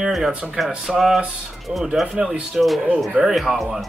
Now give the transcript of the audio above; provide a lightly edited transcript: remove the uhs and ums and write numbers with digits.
Here we got some kind of sauce. Oh, definitely still, oh, very hot one.